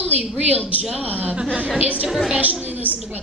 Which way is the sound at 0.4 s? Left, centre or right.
Right.